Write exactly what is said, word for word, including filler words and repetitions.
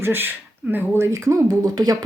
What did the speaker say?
Вже ж не голе вікно було, то я.